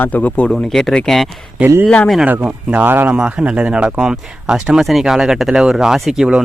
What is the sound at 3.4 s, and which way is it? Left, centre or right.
Speech, right.